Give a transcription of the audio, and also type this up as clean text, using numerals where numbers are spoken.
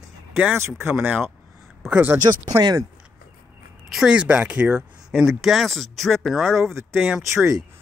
Gas from coming out because I just planted trees back here and the gas is dripping right over the damn tree.